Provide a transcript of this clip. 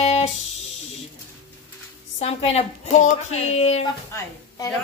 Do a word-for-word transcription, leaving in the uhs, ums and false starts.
Some kind of pork here. And